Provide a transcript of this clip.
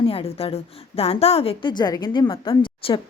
అని అడుగుతాడు. దాంతో ఆ వ్యక్తి జరిగింది మొత్తం చెప్తాడు.